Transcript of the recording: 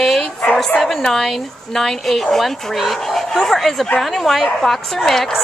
479-9813. Hoover is a brown and white boxer mix.